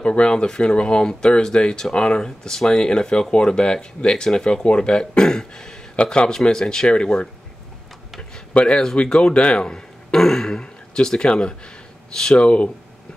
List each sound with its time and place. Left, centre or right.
0.0 s a man's voice: left
8.5 s speech: left
10.1 s a man's voice: centre
12.4 s speech: left